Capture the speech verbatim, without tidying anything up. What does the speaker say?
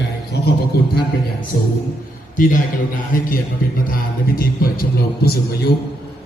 ขอขอบพระคุณท่านเป็นอย่างสูง ที่ได้กรุณาให้เกียรติมาเป็นประธานในพิธีเปิดชมรมผู้สูงอายุ